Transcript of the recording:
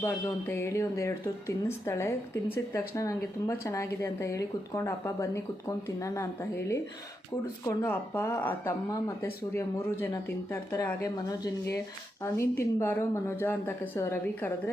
ಬಾರ್ದು ಅಂತ ಹೇಳಿ ಒಂದೆರಡು ತುತ್ತು ತಿನ್ನಿಸ್ತಾಳೆ. ತಿನ್ನಿಸಿದ ತಕ್ಷಣ ನನಗೆ ತುಂಬ ಚೆನ್ನಾಗಿದೆ ಅಂತ ಹೇಳಿ ಕುತ್ಕೊಂಡು, ಅಪ್ಪ ಬನ್ನಿ ಕುತ್ಕೊಂಡು ತಿನ್ನೋಣ ಅಂತ ಹೇಳಿ ಕೂಡಿಸ್ಕೊಂಡು ಅಪ್ಪ, ಆ ತಮ್ಮ ಮತ್ತು ಸೂರ್ಯ ಮೂರು ಜನ ತಿಂತಾ ಇರ್ತಾರೆ. ಹಾಗೆ ಮನೋಜನ್ಗೆ ನೀನು ತಿನ್ಬಾರೋ ಮನೋಜ ಅಂತ ರವಿ ಕರೆದ್ರೆ.